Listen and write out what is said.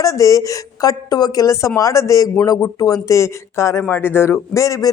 ಮಾಡದೆ, ಕಟ್ಟುವ ಕೆಲಸ ಮಾಡದೆ ಗುಣಗುಟ್ಟುವಂತೆ ಕಾರ್ಯ ಮಾಡಿದರು. ಬೇರೆ ಬೇರೆ.